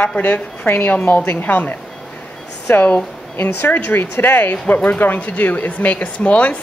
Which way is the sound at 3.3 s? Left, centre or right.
Left.